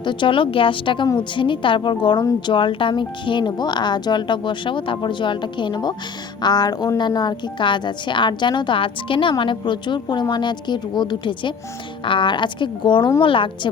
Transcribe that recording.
তো চলো গ্যাসটাকে মুছে নিই, তারপর গরম জলটা আমি খেয়ে নেবো, আর জলটা বসাবো, তারপর জলটা খেয়ে নেবো। আর অন্যান্য আর কি কাজ আছে। আর জানো তো আজকে না মানে প্রচুর পরিমাণে আজকে রোদ উঠেছে, আর আজকে গরমও লাগছে।